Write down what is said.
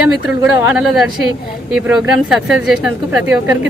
మిత్రులు కూడా వానలో తడిచి ఈ ప్రోగ్రామ్ సక్సెస్ చేసినందుకు ప్రతి ఒక్కరికి.